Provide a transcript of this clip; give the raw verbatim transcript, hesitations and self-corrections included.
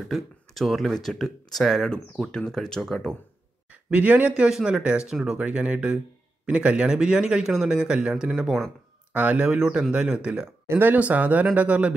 ചോറിൽ വെച്ചിട്ട് സാലഡും കൂട്ടി ഒന്ന് കഴിച്ചു നോക്കാം കേട്ടോ. ബിരിയാണി അത്യാവശ്യം നല്ല ടേസ്റ്റ് ഉണ്ട് കേട്ടോ കഴിക്കാനായിട്ട്. പിന്നെ കല്യാണ ബിരിയാണി കഴിക്കണമെന്നുണ്ടെങ്കിൽ കല്യാണത്തിന് തന്നെ പോകണം. ആ ലെവലിലോട്ട് എന്തായാലും എത്തില്ല. എന്തായാലും സാധാരണ ഉണ്ടാക്കാറുള്ള.